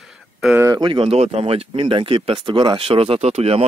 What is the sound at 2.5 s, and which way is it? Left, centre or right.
Speech, right.